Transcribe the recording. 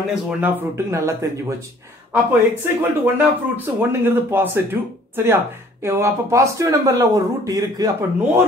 Is one of ரூட்டுக்கு நல்லா தெரிஞ்சு போச்சு. அப்போ x equal to one of roots, ஒன்னுங்கிறது positive, சரியா? அப்போ பாசிட்டிவ் நம்பர்ல ஒரு ரூட் இருக்கு. அப்போ நோ.